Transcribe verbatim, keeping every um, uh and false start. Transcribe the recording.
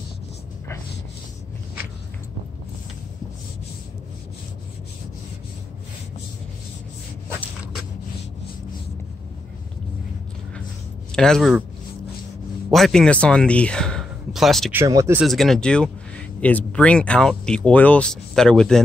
And as we're wiping this on the plastic trim, what this is gonna do is bring out the oils that are within.